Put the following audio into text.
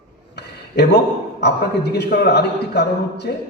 এবং আপনাকে জিজ্ঞেস করার আরেকটি কারণ হচ্ছে,